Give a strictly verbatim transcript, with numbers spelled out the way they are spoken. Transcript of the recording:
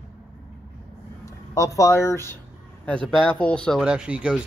Up fires, has a baffle, so it actually goes